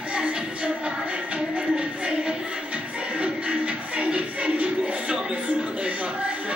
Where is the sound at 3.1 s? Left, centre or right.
Right.